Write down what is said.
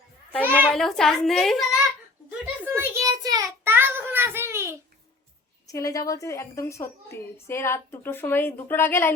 তাই মোবাইলেও চার্জ নেই। 2টোর সময় গিয়েছে, তাও এখন আসেনি। ছেলে যা বলছে একদম সত্যি, সে রাত 2টোর সময়, 2টোর আগে লাইন।